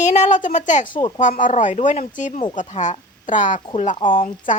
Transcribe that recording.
นี้นะเราจะมาแจกสูตรความอร่อยด้วยน้ำจิ้มหมูกระทะ ตราคุณละอองจ้า